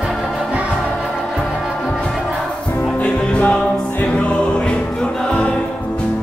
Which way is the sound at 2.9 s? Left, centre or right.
Left.